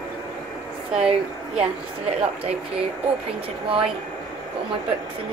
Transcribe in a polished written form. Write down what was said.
So yeah, just a little update for you. All painted white. Got all my books in.